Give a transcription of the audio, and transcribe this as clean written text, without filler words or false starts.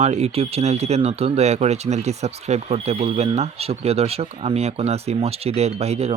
আমার ইউটিউব চ্যানেলটিতে নতুন, দয়া করে চ্যানেলটি সাবস্ক্রাইব করতে ভুলবেন না। সুপ্রিয় দর্শক, আমি এখন আছি মসজিদের বাইরের।